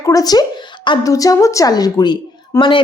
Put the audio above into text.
করেছি আর 2 চামচ চালের গুঁড়ি, মানে।